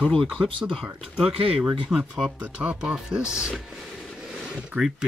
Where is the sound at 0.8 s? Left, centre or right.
Centre.